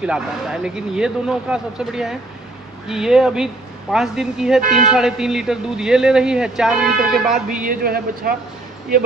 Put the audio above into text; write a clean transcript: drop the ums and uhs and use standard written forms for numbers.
आता है। लेकिन ये दोनों का सबसे बढ़िया है कि ये अभी 5 दिन की है, 3-3.5 लीटर दूध ये ले रही है। 4 लीटर के बाद भी ये जो है बच्चा, ये।